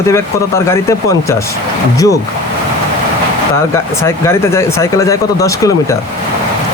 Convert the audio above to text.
গতিবেগ কত তার গাড়িতে? 50, যোগ তার গাড়িতে যায়, সাইকেলে যায় কত? 10 কিলোমিটার।